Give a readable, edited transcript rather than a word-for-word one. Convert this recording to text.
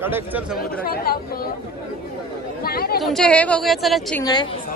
कडक चल समुद्राच्या. तुमचे हे बघूया, चला चिंगळे.